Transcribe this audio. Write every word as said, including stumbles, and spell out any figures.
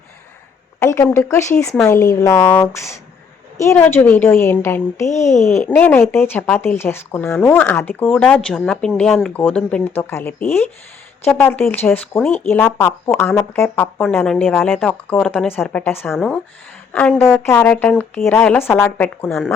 Welcome to Khushi Smiley Vlogs. ఈరోజు video ఏంటంటే, నేనైతే చపాతీలు చేసుకున్నాను. అది కూడా జొన్న పిండి అండ్ గోధుమ పిండితో కలిపి చపాతీలు చేసుకుని ఇలా పప్పు, ఆనపకాయ పప్పు వండానండి. ఇవాళ అయితే ఒక్క కూరతోనే సరిపెట్టేశాను. And carrot and కీరా ఇలా సలాడ్ పెట్టుకున్నాను.